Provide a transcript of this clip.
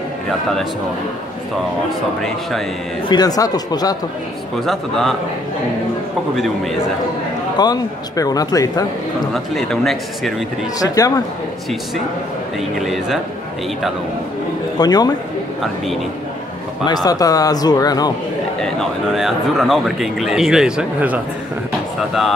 In realtà adesso sto a Brescia e... Fidanzato, sposato? Sposato da poco più di un mese. Con, spero, un atleta? Con un atleta, un ex schermitrice. Si chiama? Sissi, è inglese, è italo. Cognome? Albini. Papà. Ma è stata azzurra, no? No, non è azzurra no, perché è inglese. Inglese, esatto. È stata